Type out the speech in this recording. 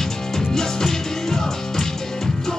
Let's get it up.